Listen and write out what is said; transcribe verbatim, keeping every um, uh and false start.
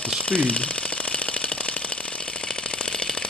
To speed.